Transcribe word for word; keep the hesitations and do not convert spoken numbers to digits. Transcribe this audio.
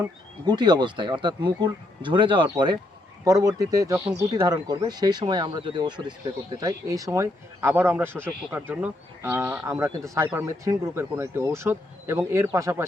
গুটি অবস্থায়, অর্থাৎ মুকুল ঝরে যাওয়ার পরে পরবর্তীতে যখন গুটি ধারণ করবে সেই সময় আমরা যদি ওষুধ স্প্রে করতে চাই, এই সময় আবারও আমরা শোষক পোকার জন্য আমরা কিন্তু সাইপারমেথ্রিন গ্রুপের কোনো একটি ঔষধ এবং এর পাশাপাশি।